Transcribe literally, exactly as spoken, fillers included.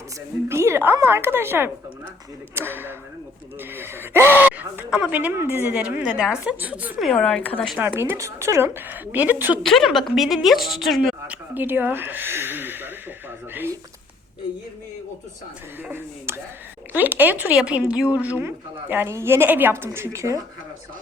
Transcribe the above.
Bir ama arkadaşlar Ortamına birlikte göndermenin mutluluğunu yaşadık. Ama benim dizilerim nedense tutmuyor arkadaşlar. Beni tutturun. Beni tutturun. Bakın, beni niye tutturmuyor? Geliyor. Uzunlukları çok fazla değil. E, yirmi otuz santim derinliğinde. İlk ev turu yapayım diyorum. Yani yeni ev yaptım çünkü. Karasal.